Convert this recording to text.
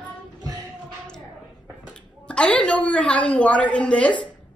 I didn't know we were having water in this.